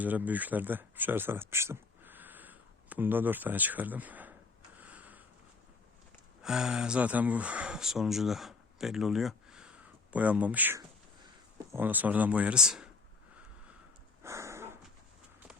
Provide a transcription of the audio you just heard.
Üzere büyüklerde üçer tane atmıştım. Bunda 4 tane çıkardım. Zaten bu sonucu da belli oluyor. Boyanmamış. Ondan sonradan boyarız.